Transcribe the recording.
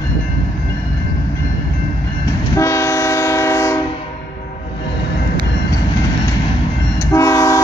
(no speech)